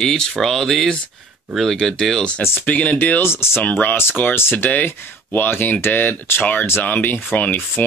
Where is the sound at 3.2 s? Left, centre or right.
Left.